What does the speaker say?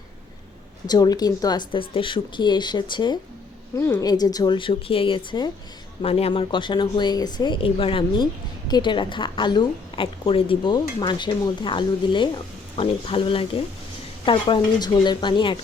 ঝোল কিন্তু আস্তে আস্তে শুকিয়ে এসেছে। এই যে ঝোল শুকিয়ে গেছে, মানে আমার কষানো হয়ে গেছে। এবার আমি কেটে রাখা আলু অ্যাড করে দিব। মাংসের মধ্যে আলু দিলে অনেক ভালো লাগে। তারপর আমি ঝোলের পানি অ্যাড